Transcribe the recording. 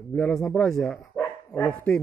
Для разнообразия лухты.